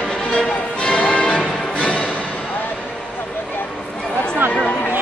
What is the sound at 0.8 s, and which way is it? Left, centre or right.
Music, left.